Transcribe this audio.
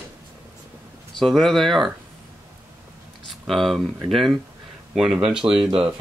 So there they are. Again, when eventually the